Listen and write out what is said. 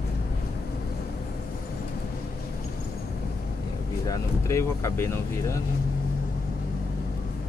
Ia virar no trevo, acabei não virando.